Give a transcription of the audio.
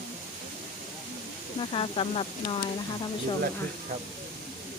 นะคะสำหรับนอยนะคะท่านผู้ชมอ่ะ ระทึกครับ